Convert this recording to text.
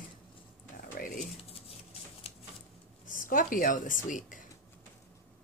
Alrighty. Scorpio this week.